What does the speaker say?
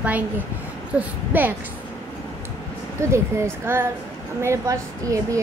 पाएंगे। तो स्पेक्स तो देखिए इसका, मेरे पास ये भी है।